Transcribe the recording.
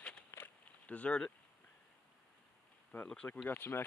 Deserted. But it looks like we got some